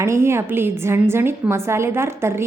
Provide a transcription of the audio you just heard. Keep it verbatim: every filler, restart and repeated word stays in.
आणि ही आपली झणझणीत मसालेदार तर्री.